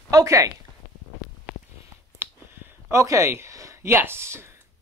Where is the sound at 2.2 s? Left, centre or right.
Right.